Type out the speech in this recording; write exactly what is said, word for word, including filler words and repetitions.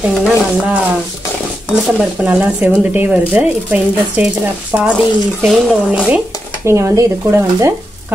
பார்த்தீங்கன்னா நல்லா உளுத்தம்பருப்பு நல்லா செவந்துட்டே வருது. இப்போ இந்த ஸ்டேஜில் பாதி செவந்த உடனேவே நீங்கள் வந்து இது கூட வந்து